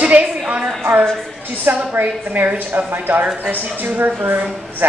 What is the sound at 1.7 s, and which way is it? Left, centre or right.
Speech, right.